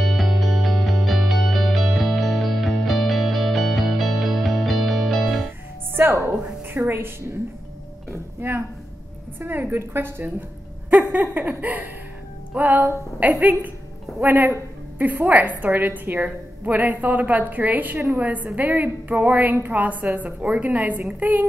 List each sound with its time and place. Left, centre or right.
0.0 s music: centre
6.6 s a woman's voice: right
8.1 s music: right
9.4 s a woman's voice: right
10.9 s a sound: right
12.5 s a woman's voice: right